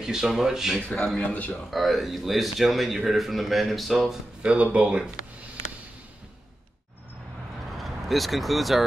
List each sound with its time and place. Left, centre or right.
0.0 s speech: centre
0.7 s speech: left
1.0 s speech: centre
1.7 s speech: centre
4.4 s speech: centre
7.7 s speech: centre